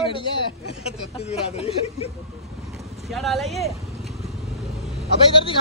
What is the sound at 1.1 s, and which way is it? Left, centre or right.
Speech, centre.